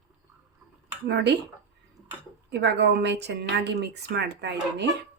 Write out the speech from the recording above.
ನೋಡಿ, ಇವಾಗ ಒಮ್ಮೆ ಚೆನ್ನಾಗಿ ಮಿಕ್ಸ್ ಮಾಡ್ತಾ ಇದ್ದೀನಿ.